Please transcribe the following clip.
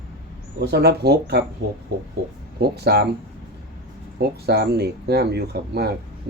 โอ้สำหรับ6ครับ6 6 6 6 3 6 3นี่งามอยู่ครับมาก